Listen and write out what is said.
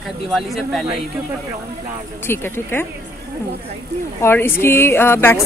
दिवाली से पहले ही। ठीक है, ठीक है। और इसकी बैक।